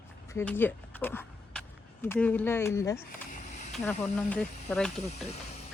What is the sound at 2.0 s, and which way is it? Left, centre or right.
Speech, centre.